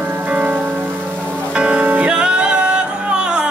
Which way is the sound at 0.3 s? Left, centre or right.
Right.